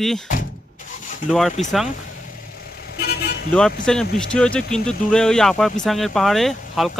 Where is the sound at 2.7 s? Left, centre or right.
Left.